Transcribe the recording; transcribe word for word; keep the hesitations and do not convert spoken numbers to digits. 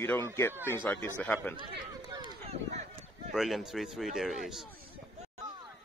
You don't get things like this to happen. Brilliant three three there it is.